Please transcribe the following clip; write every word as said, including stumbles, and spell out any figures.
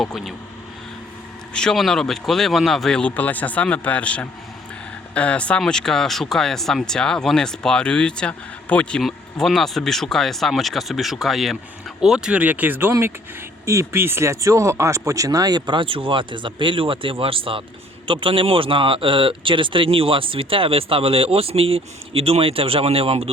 Коконів. Що вона робить? Коли вона вилупилася, саме перше, е, самочка шукає самця, вони спарюються, потім вона собі шукає, самочка собі шукає отвір, якийсь домик, і після цього аж починає працювати, запилювати ваш сад. Тобто не можна е, через три дні у вас цвіте, ви ставили осмії і думаєте, вже вони вам будуть.